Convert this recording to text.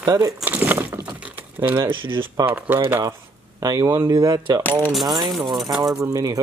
Cut it, and that should just pop right off. Now you want to do that to all 9 or however many hooks.